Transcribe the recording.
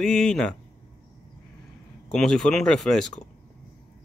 Fina, como si fuera un refresco.